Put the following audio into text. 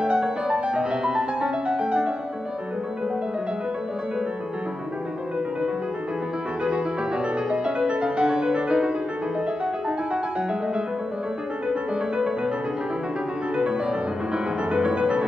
(no speech)